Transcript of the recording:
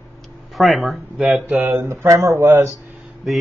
Primer that and the primer was the